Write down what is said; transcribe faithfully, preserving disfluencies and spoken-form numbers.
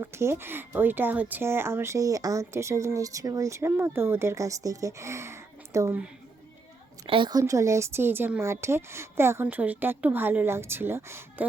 খেয়ে ওইটা হচ্ছে আমার সেই আত্মীয় স্বজন এসেছিলো বলছিলাম তো ওদের কাছ থেকে। তো এখন চলে এসেছি এই যে মাঠে। তো এখন শরীরটা একটু ভালো লাগছিলো। তো।